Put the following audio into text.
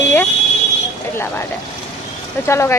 એટલા માટે. તો ચલો.